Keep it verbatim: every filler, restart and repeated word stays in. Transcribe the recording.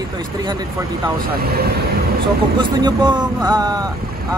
Ito is three hundred forty thousand. So kung gusto nyo pong uh,